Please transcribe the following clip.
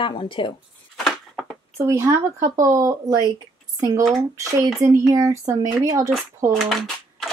That one too. So we have a couple like single shades in here, so maybe I'll just pull